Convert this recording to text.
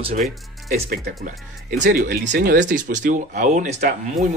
Se ve espectacular. En serio, el diseño de este dispositivo aún está muy, muy